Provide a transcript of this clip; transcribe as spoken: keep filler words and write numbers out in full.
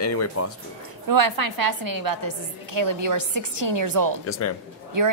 Any way possible. What I find fascinating about this is, Caleb, you are sixteen years old. Yes, ma'am. You're